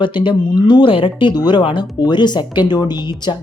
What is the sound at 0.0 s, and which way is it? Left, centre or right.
Speech, left.